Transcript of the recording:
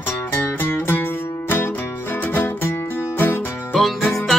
¿Dónde está?